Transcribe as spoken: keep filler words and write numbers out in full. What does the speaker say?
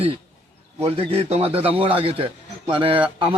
বলছে কি তোমার দাদা মারা গেছে, মানে আমার।